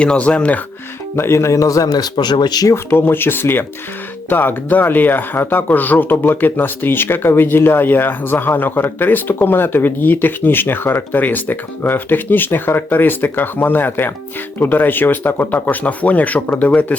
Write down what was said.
Іноземних споживачів в тому числі. Так, далі також жовто-блакитна стрічка, яка виділяє загальну характеристику монети від її технічних характеристик. В технічних характеристиках монети, тут, до речі, ось так от також на фоні, якщо продивитися.